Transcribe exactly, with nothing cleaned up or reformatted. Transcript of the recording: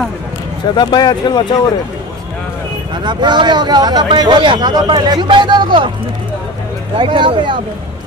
शादाब भाई आजकल बचा हो रहे। हो गया, हो गया। शिव भाई इधर को। राइट यहाँ पे, यहाँ पे।